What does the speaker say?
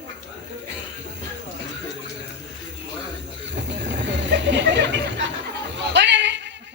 कोण आहे रे?